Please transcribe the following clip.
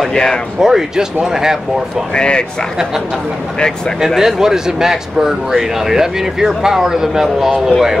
Yeah. Or you just want to have more fun. Exactly. Exactly. And then what is the max burn rate on it? I mean, if you're power to the metal all the way,